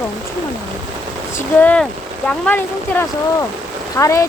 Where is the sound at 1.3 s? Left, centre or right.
Centre.